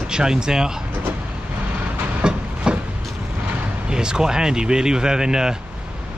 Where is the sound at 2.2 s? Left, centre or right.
Centre.